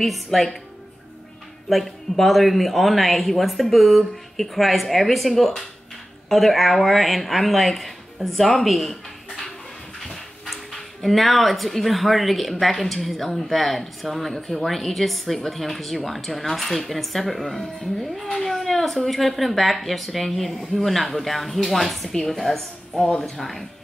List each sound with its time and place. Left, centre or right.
0.0 s speech: centre
1.7 s speech: centre
8.6 s a sound: centre
9.9 s a woman's voice: centre